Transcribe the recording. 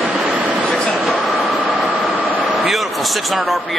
Beautiful, 600 RPM.